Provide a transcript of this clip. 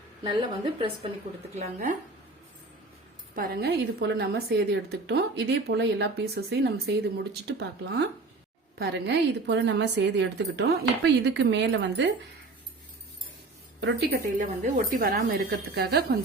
நல்லா வந்து ப்ரெஸ் பண்ணி கொடுத்துக்கலாங்க. பாருங்க, இது போல நம்ம செய்து எடுத்துக்கிட்டோம். இதே போல எல்லா பீசஸையும் நம்ம செய்து முடிச்சுட்டு பார்க்கலாம். பாருங்க, இது போல நம்ம செய்து எடுத்துக்கிட்டோம். இப்போ இதுக்கு மேல வந்து ரொட்டி கட்டையில வந்து ஒட்டி வராம இருக்கிறதுக்காக கொஞ்சம்.